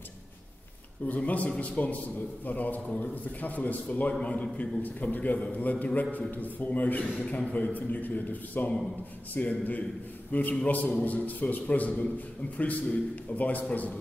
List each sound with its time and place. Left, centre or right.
1.0 s a man's voice: left